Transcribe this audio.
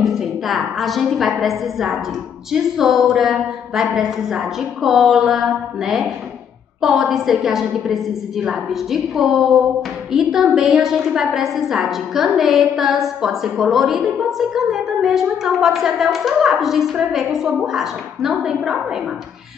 Enfeitar, a gente vai precisar de tesoura, vai precisar de cola, né? Pode ser que a gente precise de lápis de cor e também a gente vai precisar de canetas, pode ser colorida e pode ser caneta mesmo, então pode ser até o seu lápis de escrever com sua borracha, não tem problema.